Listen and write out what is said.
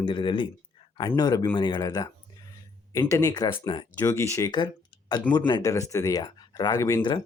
ಮಂದಿರದಲ್ಲಿ ಅಣ್ಣವರ ಅಭಿಮಾನಿಗಳಾದ 8ನೇ ಕ್ರಾಸ್ನ ಜೋಗಿ ಶೇಖರ್, 13ನೇ ಅಡ್ಡ ರಸ್ತೆಯ ರಾಘವೇಂದ್ರ.